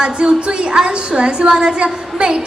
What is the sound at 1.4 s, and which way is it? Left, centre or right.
Speech, right.